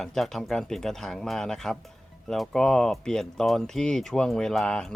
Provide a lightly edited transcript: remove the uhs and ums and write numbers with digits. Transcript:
หลังจากทำการเปลี่ยนกระถางมานะครับ แล้วก็เปลี่ยนตอนที่ช่วงเวลา